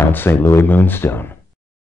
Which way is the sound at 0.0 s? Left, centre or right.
Left.